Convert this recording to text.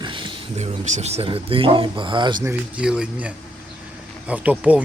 Дивимося всередині, багажне відділення. Авто.